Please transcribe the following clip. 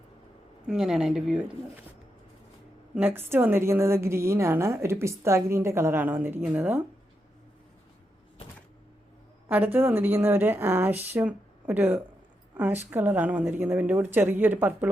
ഇങ്ങനെയാണ് അതിന്റെ വ്യൂ വരുന്നത്. നെക്സ്റ്റ് വന്നിരിക്കുന്നത് ഗ്രീനാണ്. ഒരു പിസ്ത ഗ്രീന്റെ കളറാണ് വന്നിരിക്കുന്നത്. അടുത്തത് വന്നിരിക്കുന്ന ഒരു ആഷും ഒരു ആഷ് കളറാണ് വന്നിരിക്കുന്നത്. ഇതിന്റെ കൂടെ ചെറിയൊരു പർപ്പിൾ.